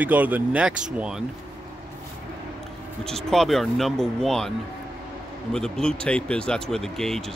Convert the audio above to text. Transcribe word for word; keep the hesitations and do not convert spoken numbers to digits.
We go to the next one, which is probably our number one. And where the blue tape is, that's where the gauge is.